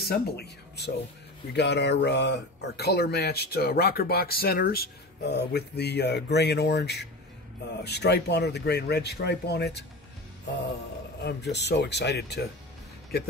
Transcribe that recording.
Assembly. So we got our color matched Rockerbox centers with the gray and orange stripe on it, the gray and red stripe on it. I'm just so excited to get